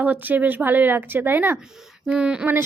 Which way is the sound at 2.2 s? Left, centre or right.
Centre.